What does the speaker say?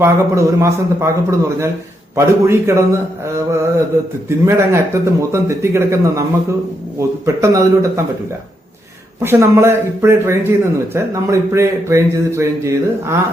പാകപ്പെടും, ഒരു മാസത്തെ പാകപ്പെടും എന്ന് പറഞ്ഞാൽ പടുകുഴി കിടന്ന് തിന്മയുടെ അങ്ങ് അറ്റത്ത് മൊത്തം തെറ്റിക്കിടക്കുന്ന നമുക്ക് പെട്ടെന്ന് അതിലോട്ട് എത്താൻ പറ്റൂല. പക്ഷെ നമ്മളെ ഇപ്പോഴേ ട്രെയിൻ ചെയ്യുന്നതെന്ന് വെച്ചാൽ നമ്മൾ ഇപ്പോഴേ ട്രെയിൻ ചെയ്ത് ആ.